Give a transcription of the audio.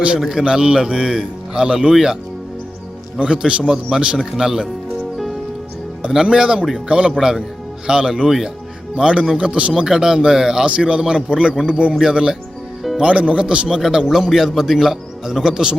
மனுஷனுக்கு நல்லது. ஹல்லேலூயா. நுகத்தை சும மனுஷனுக்கு நல்லது. அது நன்மையாக தான் முடியும், கவலைப்படாதுங்க. ஹல்லேலூயா. மாடு நுகத்தை சுமக்காட்டா அந்த ஆசீர்வாதமான பொருளை கொண்டு போக முடியாதுல்ல. மாடு நுகத்தை சுமக்காட்டா உழ முடியாது பார்த்தீங்களா? அது நுகத்தை.